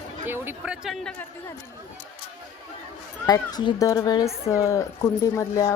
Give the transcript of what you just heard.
एवढी प्रचंड गर्दी झालेली. ॲक्च्युली दरवेळेस कुंडीमधल्या.